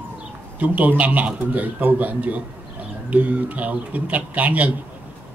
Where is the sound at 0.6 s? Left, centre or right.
Right.